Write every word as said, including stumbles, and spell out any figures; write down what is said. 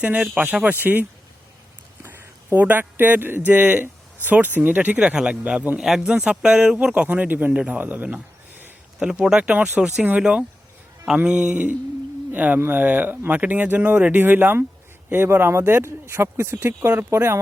চেনের পাশাপাশি প্রোডাক্টের যে সোর্সিং, এটা ঠিক রাখা লাগবে এবং একজন সাপ্লায়ারের উপর কখনোই ডিপেন্ডেন্ট হওয়া যাবে না। তাহলে প্রোডাক্ট আমার সোর্সিং হইল, আমি মার্কেটিংয়ের জন্য রেডি হইলাম। এবার আমাদের সব কিছু ঠিক করার পরে।